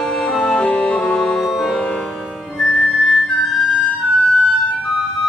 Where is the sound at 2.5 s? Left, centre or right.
Centre.